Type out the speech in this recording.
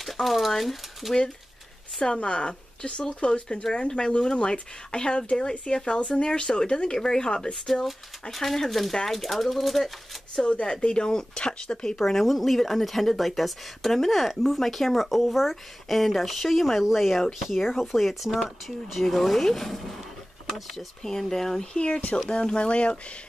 On with some just little clothespins right onto my aluminum lights. I have daylight CFLs in there, so it doesn't get very hot, but still I kind of have them bagged out a little bit so that they don't touch the paper, and I wouldn't leave it unattended like this. But I'm gonna move my camera over and show you my layout here. Hopefully it's not too jiggly. Let's just pan down here, tilt down to my layout.